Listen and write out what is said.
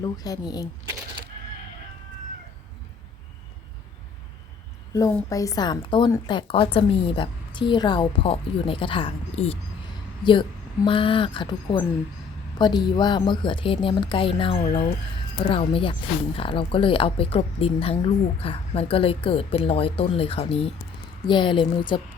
ลูกแค่นี้เอง ลงไป3ต้นแต่ก็จะมีแบบที่เราเพาะอยู่ในกระถางอีก เยอะมากค่ะทุกคน พอดีว่ามะเขือเทศเนี่ยมันใกล้เน่าแล้วเราไม่อยากทิ้งค่ะ เราก็เลยเอาไปกลบดินทั้งลูกค่ะ มันก็เลยเกิดเป็นร้อยต้นเลยคราวนี้ แย่เลยไม่รู้จะ